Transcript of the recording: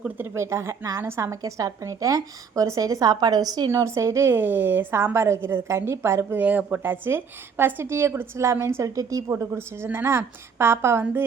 கொடுத்துட்டு போயிட்டாங்க. நானும் சமைக்க ஸ்டார்ட் பண்ணிட்டேன். ஒரு சைடு சாப்பாடு வச்சுட்டு இன்னொரு சைடு சாம்பார் வைக்கிறதுக்காண்டி பருப்பு வேக போட்டாச்சு. ஃபஸ்ட்டு டீயை குடிச்சிடலாமேன்னு சொல்லிட்டு டீ போட்டு குடிச்சிட்டு இருந்தேன்னா, பாப்பா வந்து.